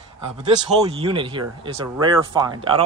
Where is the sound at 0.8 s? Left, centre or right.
Centre.